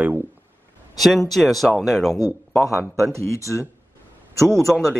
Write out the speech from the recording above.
武。先介绍内容物，包含本体一只，主武装的。